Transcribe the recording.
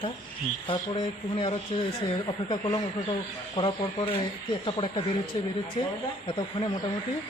তারপরে একটুখানি আর হচ্ছে এসে অপেক্ষা করলাম। অপেক্ষা করার পর পর একটা পর একটা বেরোচ্ছে বেরোচ্ছে, এতক্ষণে মোটামুটি।